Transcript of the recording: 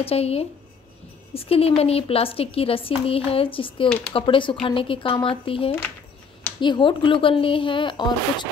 चाहिए। इसके लिए मैंने ये प्लास्टिक की रस्सी ली है जिसके कपड़े सुखाने के काम आती है। ये hot glue gun ली है और कुछ।